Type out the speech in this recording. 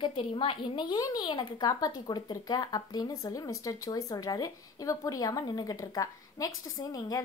தெரியுமா, என்னையே நீ எனக்கு காப்பாத்தி கொடுத்துருக்க அப்படின்னு சொல்லி மிஸ்டர் சோய் சொல்றாரு. இவ புரியாம நின்னுகிட்டு இருக்கா. நெக்ஸ்ட் சீன் இங்க.